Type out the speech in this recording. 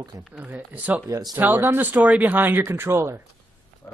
Okay, so Yeah, it still works. tell them the story behind your controller.